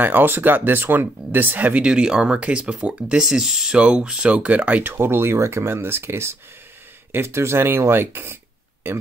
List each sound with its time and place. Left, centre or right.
0.0 s speech: right
1.8 s speech: centre
3.3 s speech: centre; by 4.8 s right
4.8 s speech: right